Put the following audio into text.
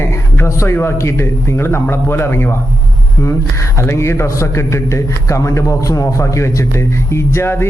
Dress ഒഴിവാക്കിയിട്ട് നിങ്ങൾ നമ്മളെപ്പോലെ ഇറങ്ങി വാ. അല്ലെങ്കിൽ ഈ ഡ്രസ്സൊക്കെ ഇട്ടിട്ട് കമന്റ് ബോക്സും ഓഫാക്കി വെച്ചിട്ട് ഇജാതി.